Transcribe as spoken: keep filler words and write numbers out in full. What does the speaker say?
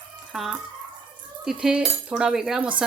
हा तिथे थोडा वेगळा मसाला.